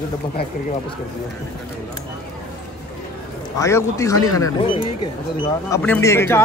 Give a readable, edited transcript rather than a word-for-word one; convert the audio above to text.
डब्बा पैक करके वापस कर दिया। आ गया कुत्ती खानी खाने। ठीक है। अपनी अपनी एक।